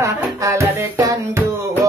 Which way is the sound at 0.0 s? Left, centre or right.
Right.